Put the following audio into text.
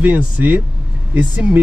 Vencer esse medo.